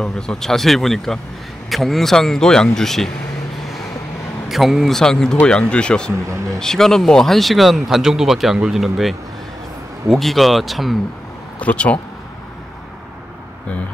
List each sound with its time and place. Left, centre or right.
0.0 s speech: centre
4.5 s speech: centre
11.6 s speech: centre